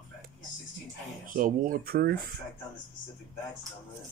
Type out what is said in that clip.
So waterproof.